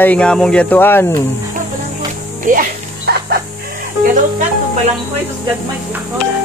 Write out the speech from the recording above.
Ay nga among giatuan. Yeah. Galukat kung balanghoy sus gagmay.